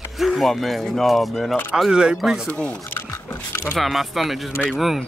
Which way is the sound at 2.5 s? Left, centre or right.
Left.